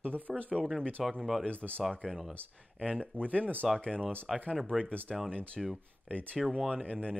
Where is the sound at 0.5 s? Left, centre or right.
Centre.